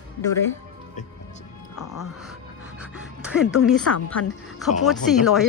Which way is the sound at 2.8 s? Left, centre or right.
Centre.